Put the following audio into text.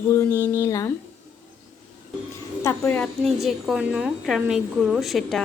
গুঁড়ো নিয়ে নিলাম। তারপরে আপনি যে কোনো টারমেরিক গুঁড়ো সেটা।